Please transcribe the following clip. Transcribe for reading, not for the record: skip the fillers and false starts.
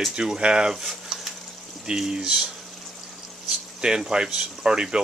I do have these standpipes already built